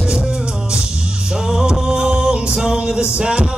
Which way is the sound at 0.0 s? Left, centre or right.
Centre.